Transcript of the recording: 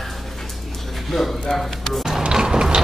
No, but that was brilliant.